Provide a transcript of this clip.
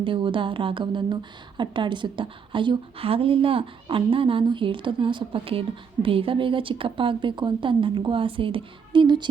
ಹೋದ ರಾಘವನನ್ನು ಅಟ್ಟಾಡಿಸುತ್ತಾ. ಅಯ್ಯೋ ಆಗಲಿಲ್ಲ ಅಣ್ಣ, ನಾನು ಹೇಳ್ತದನ್ನ ಸ್ವಲ್ಪ ಕೇಳು. ಬೇಗ ಬೇಗ ಚಿಕ್ಕಪ್ಪ ಆಗಬೇಕು ಅಂತ ನನಗೂ ಆಸೆ ಇದೆ. ನೀನು.